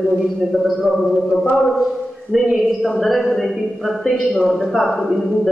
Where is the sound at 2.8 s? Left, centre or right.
Centre.